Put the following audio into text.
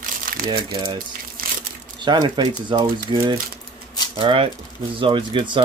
Yeah, guys. Shining Fates is always good. Alright, this is always a good sign.